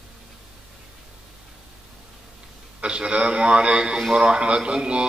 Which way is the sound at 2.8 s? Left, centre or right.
Right.